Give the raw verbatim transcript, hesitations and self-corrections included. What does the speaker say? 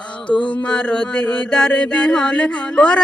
তোমার দিদার বিহলে।